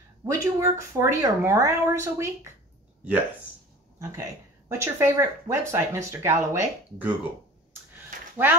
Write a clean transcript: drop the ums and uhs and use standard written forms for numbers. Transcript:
Would you work 40 or more hours a week? Yes. Okay. What's your favorite website, Mr. Galloway? Google. Well,